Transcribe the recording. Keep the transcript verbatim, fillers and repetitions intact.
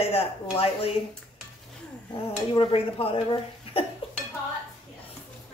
That lightly. Uh, you wanna bring the pot over? The pot? Yes.